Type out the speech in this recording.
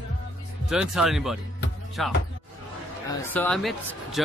Don't tell anybody. Ciao. So I met Joe.